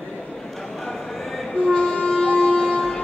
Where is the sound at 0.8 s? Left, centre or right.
Centre.